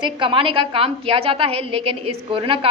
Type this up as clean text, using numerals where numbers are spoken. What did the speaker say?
कमाने का काम किया जाता है, लेकिन इस कोरोना।